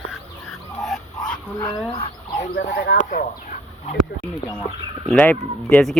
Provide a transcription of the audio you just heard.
Live.